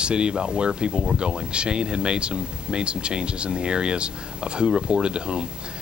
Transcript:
City about where people were going. Shane had made some changes in the areas of who reported to whom.